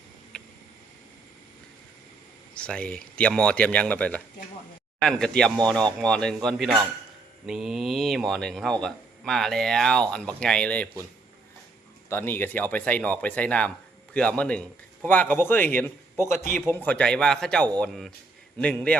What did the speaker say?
ใส่เตรียมหม้อเตรียมหยังแล้วไปล่ะ เตรียมหม้อ นั่นก็เตรียมหม้อนอกหม้อหนึ่งก่อนพี่น้อง นี่หม้อหนึ่งเฮาก็มาแล้ว อันบักใหญ่เลยพุ่น ตอนนี้ก็สิเอาไปใส่นอกไปใส่น้ำเพื่อมานึ่ง เพราะว่าก็บ่เคยเห็น ปกติผมเข้าใจว่าเขาเจ้าอ่อนนึ่งแล้